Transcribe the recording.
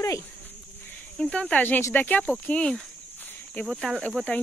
Aí. Então tá, gente, daqui a pouquinho eu vou tá.